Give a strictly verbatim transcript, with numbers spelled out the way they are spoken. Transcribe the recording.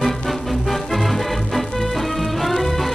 (no speech)